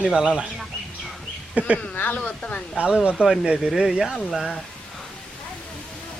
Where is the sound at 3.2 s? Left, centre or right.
Right.